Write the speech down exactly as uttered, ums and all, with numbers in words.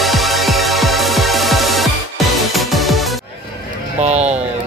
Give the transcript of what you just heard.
Mall.